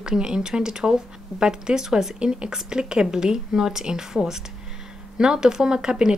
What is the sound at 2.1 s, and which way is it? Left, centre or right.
A woman's voice, right.